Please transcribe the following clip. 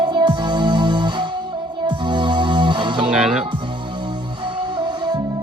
ผมทำงานครับ